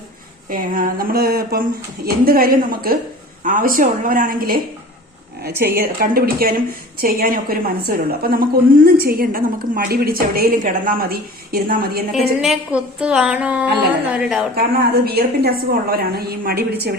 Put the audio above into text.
നമ്മൾ ഇപ്പം എന്ത് കാര്യവും നമുക്ക് ആവശ്യമുള്ളവരാണെങ്കിലേ കണ്ടുപിടിക്കാനും ചെയ്യാനും ഒക്കെ ഒരു മനസ്സ് വരുള്ളൂ. അപ്പൊ നമുക്കൊന്നും ചെയ്യണ്ട, നമുക്ക് മടി പിടിച്ച് എവിടെയെങ്കിലും കിടന്നാൽ മതി, ഇരുന്നാൽ മതി എന്നൊക്കെ. എന്നെ കുത്തുവാണോ എന്നൊരു ഡൗട്ട്. കാരണം അത് വിയർപ്പിന്റെ അസുഖമുള്ളവരാണ് ഈ മടി പിടിച്ച്.